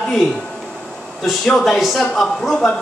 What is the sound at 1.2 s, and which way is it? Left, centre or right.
Speech, centre.